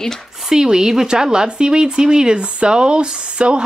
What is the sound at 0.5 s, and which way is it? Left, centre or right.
Speech, centre.